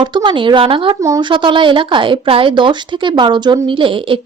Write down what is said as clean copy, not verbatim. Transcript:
বর্তমানে রানাঘাট মনসাতলা এলাকায় প্রায় 10 থেকে 12 জন মিলে।